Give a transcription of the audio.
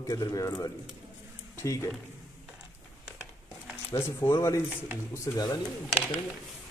के दरमियान वाली, ठीक है। वैसे 4 वाली उससे ज़्यादा नहीं है, चेक करेंगे।